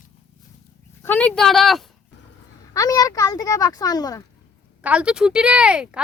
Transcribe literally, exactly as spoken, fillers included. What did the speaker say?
খানিক দাঁড়া। আমি আর কাল থেকে বাক্স আনবো না। কাল তো ছুটি রে।